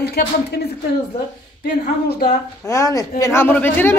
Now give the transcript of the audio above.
İlk ablam temizlikte hızlı. Ben hamurda. Yani ben hamuru beceremem.